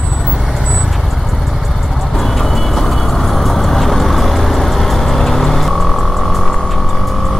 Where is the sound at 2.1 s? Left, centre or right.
Centre.